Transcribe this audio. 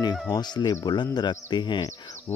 हौसले बुलंद रखते हैं।